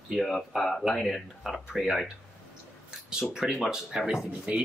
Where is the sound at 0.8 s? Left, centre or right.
Centre.